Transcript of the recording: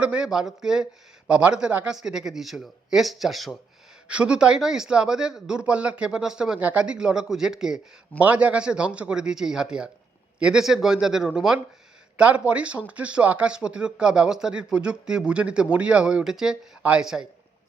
গরমে ভারতকে বা ভারতের আকাশকে ঢেকে দিয়েছিল S-400। শুধু তাই নয়, ইসলামাবাদের দূরপাল্লার ক্ষেপণাস্ত্র এবং একাধিক লড়াকু জেটকে মাঝ আকাশে ধ্বংস করে দিয়েছে এই হাতিয়ার। এদেশের গোয়েন্দাদের অনুমান, তারপরই সংশ্লিষ্ট আকাশ প্রতিরক্ষা ব্যবস্থাটির প্রযুক্তি বুঝে নিতে মরিয়া হয়ে উঠেছে আইএসআই।